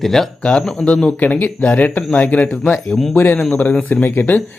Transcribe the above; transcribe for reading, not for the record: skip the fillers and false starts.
കാരണം എന്തെന്ന് നോക്കുകയാണെങ്കിൽ ലാലേട്ടൻ നായകനായിട്ടെത്തുന്ന എമ്പുരാൻ എന്ന് പറയുന്ന സിനിമയ്ക്കായിട്ട്.